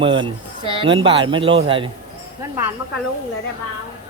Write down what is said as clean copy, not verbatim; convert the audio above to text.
10,000 เงินบาทมันโลเท่าไหร่นี่? เงินบาทมันก็ลงเลยได้บ่าว